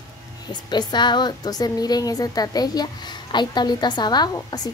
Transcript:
Es pesado, entonces miren esa estrategia. Hay tablitas abajo, así.